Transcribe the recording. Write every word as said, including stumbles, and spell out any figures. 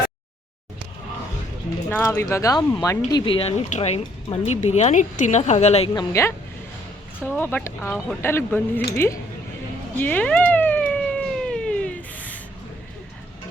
ನಾವಿವಾಗ ಮಂಡಿ ಬಿರಿಯಾನಿ ಟ್ರೈ, ಮಂಡಿ ಬಿರಿಯಾನಿ ತಿನ್ನೋಕ್ಕಾಗಲ್ಲ ಈಗ ನಮಗೆ. ಸೊ ಬಟ್ ಆ ಹೋಟೆಲ್ಗೆ ಬಂದಿದ್ದೀವಿ. ಯೇಸ್.